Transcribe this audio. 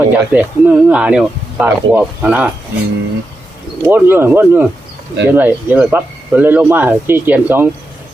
จับเด้มือหานิ้วปากบวบนะ วนอยู่วนอยู่เขียนไว้เขียนไว้ปั๊บเพิ่นเลยลงมาที่เกียนสอง